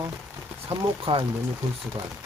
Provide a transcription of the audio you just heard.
삽목한 무늬 분수관.